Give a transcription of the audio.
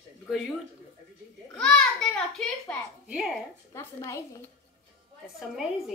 Because you. God, there are two friends. Yeah. That's amazing. That's amazing.